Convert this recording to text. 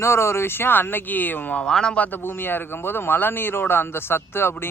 இன்னொரு ஒரு விஷயம், அன்னைக்கு வானம் பார்த்த பூமியாக இருக்கும்போது மழை நீரோட அந்த சத்து அப்படி.